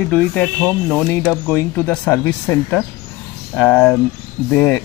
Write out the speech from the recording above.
Do it at home, no need of going to the service center, and they